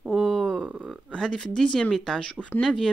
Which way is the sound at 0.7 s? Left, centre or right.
Right.